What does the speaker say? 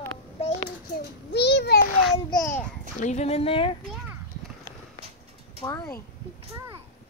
Maybe we can leave him in there. Leave him in there? Yeah. Why? Because.